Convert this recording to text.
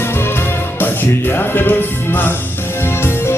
Бачу я тебе в снах.